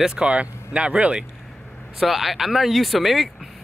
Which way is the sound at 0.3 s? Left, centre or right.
Right.